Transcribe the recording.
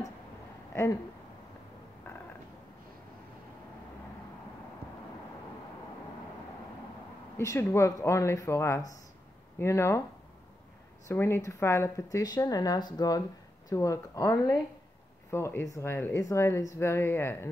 And He should work only for us, you know? So we need to file a petition and ask God to work only for Israel. Israel is very